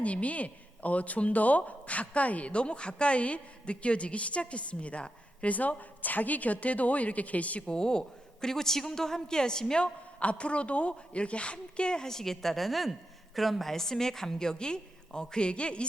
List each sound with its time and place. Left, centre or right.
0.0 s a woman's voice: left
7.7 s a man's voice: centre